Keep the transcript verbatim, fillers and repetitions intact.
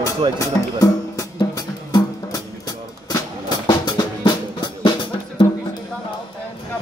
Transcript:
വായിച്ചിട്ട് നമുക്ക് തരാം.